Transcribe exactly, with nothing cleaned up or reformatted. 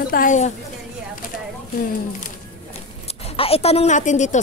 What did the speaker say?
Tayo. Hmm. Ah, itanong natin dito.